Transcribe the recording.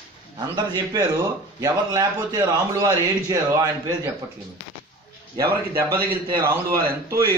అందరు చెప్పారు, ఎవరు లేకపోతే రాములు వారు ఏడిచారో ఆయన పేరు చెప్పట్లేదు. ఎవరికి దెబ్బ తగిలితే రాములు వారు ఎంతో.